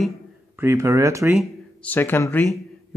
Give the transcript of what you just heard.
Preparatory, secondary.